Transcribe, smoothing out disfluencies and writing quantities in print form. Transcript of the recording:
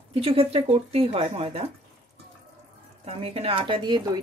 কিছু ক্ষেত্রে করতেই হয় ময়দা। তো আমি এখানে আটা দিয়ে দই।